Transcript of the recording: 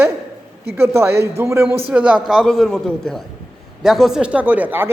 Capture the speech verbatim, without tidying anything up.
কি করতে হয়? এই দুমড়ে মুচড়ে যা কাগজের মতো হতে হয়। দেখো চেষ্টা করে আগে।